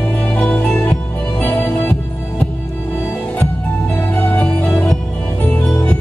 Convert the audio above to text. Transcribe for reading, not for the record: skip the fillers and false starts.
(no speech)